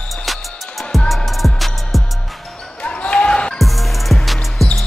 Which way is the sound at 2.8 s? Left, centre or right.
Left.